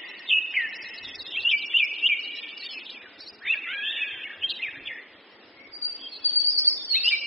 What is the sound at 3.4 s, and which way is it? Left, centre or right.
Bird, centre.